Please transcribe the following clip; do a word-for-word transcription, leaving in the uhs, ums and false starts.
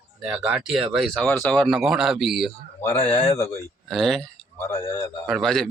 ને આ ગાંઠિયા ભાઈ સવાર સવારના કોણ આપી ગયો? મહારાજ આયા હતા કોઈ. હે? મહારાજ આયા હતા. પણ પાછી.